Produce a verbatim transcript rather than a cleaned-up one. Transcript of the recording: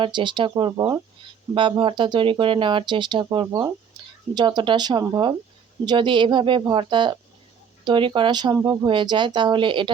চেষ্টা করব বা ভর্তা তৈরি করে নেওয়ার চেষ্টা করব যতটা সম্ভব। যদি এভাবে ভর্তা তৈরি করা সম্ভব হয়ে যায় তাহলে এটা।